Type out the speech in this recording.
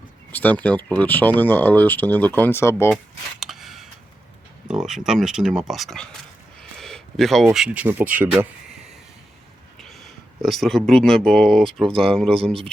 Wstępnie odpowietrzony, no ale jeszcze nie do końca, bo no właśnie, tam jeszcze nie ma paska. Wjechało śliczne podszybie. Jest trochę brudne, bo sprawdzałem razem z